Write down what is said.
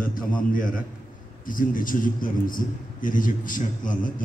Tamamlayarak bizim de çocuklarımızın gelecek kuşaklarla.